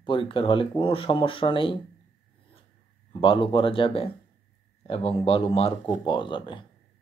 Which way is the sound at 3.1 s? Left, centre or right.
Centre.